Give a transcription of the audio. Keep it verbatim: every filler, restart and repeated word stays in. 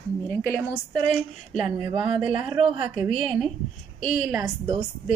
Miren que le mostré la nueva de la roja que viene y las dos de